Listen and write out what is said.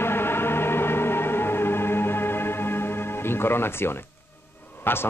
Incoronazione. Passano.